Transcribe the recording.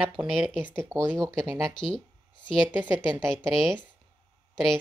A poner este código que ven aquí, 773.